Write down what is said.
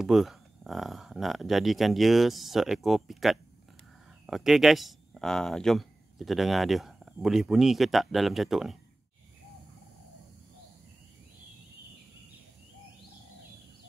Cuba nak jadikan dia seekor pikat. Okey guys, jom kita dengar dia boleh bunyi ke tak dalam catuk ni.